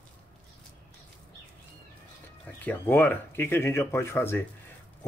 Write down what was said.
Aqui agora, o que que a gente já pode fazer?